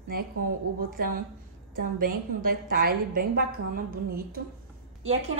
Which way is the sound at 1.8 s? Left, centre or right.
Right.